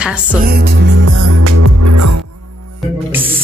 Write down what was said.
Castle.